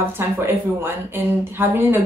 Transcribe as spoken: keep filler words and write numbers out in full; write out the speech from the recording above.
Have time for everyone, and having a